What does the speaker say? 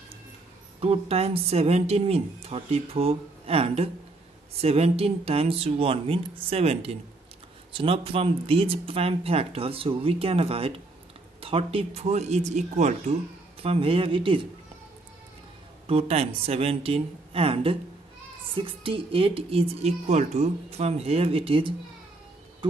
2 times 17 mean 34 and 17 times 1 mean 17. So now from these prime factors, so we can write 34 is equal to, from here it is 2 times 17, and 68 is equal to, from here it is 2.